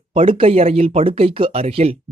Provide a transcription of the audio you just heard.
படுக்கையறையில் படுக்கைக்கு அருகில்.